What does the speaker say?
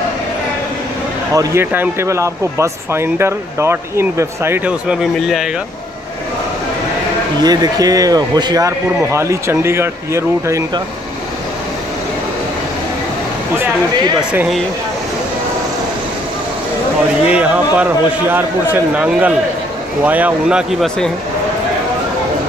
और ये time table आपको busfinder.in website है उसमें भी मिल जाएगा। ये देखिए होशियारपुर मोहाली चंडीगढ़ ये रूट है इनका, इस रूट की बसें हैं ये। और ये यहाँ पर होशियारपुर से नांगल वाया ऊना की बसें हैं।